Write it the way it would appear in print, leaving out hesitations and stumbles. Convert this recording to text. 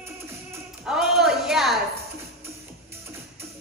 Oh, yes.